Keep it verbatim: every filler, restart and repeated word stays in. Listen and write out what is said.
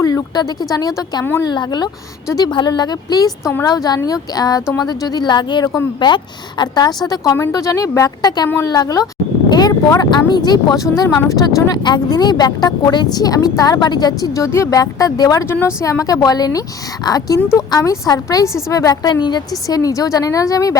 লুকটা দেখে জানিও তো কেমন লাগলো। যদি ভালো লাগে প্লিজ তোমরাও জানিও, তোমাদের যদি লাগে এরকম ব্যাগ, আর তার সাথে কমেন্টও জানিও ব্যাগটা কেমন লাগলো। এরপর আমি যেই পছন্দের মানুষটার জন্য একদিনেই ব্যাগটা করেছি, আমি তার বাড়ি যাচ্ছি। যদিও ব্যাগটা দেওয়ার জন্য সে আমাকে বলেনি, কিন্তু আমি সারপ্রাইজ হিসেবে ব্যাগটা নিয়ে যাচ্ছি। সে নিজেও জানে না যে আমি।